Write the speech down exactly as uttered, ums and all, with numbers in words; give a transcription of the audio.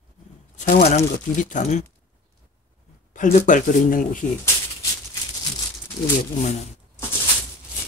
사용 안 한 거 비비탄 팔백 발 들어있는 곳이 여기에 보면은.